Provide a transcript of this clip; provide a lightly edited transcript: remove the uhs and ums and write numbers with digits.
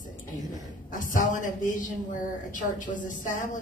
Amen. I saw in a vision where a church was established.